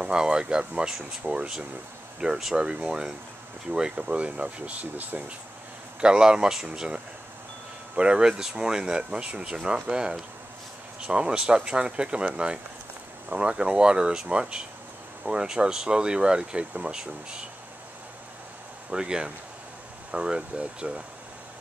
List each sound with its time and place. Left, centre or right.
0.0 s speech: centre
18.9 s speech: centre